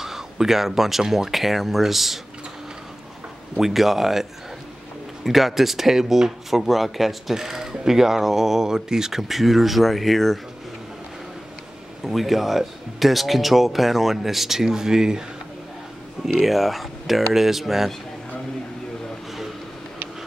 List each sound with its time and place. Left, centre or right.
0.0 s speech: centre
3.5 s speech: centre
12.0 s speech: centre
16.3 s speech: centre